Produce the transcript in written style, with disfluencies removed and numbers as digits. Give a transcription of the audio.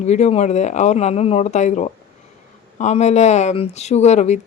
Video ಮಾಡಿದೆ, ಅವ್ರು ನನ್ನ ನೋಡ್ತಾಯಿದ್ರು. ಆಮೇಲೆ ಶುಗರ್ ವಿತ್.